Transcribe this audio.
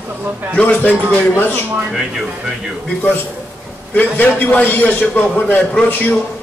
George, thank you very much. Thank you, thank you. Because 31 years ago when I approached you,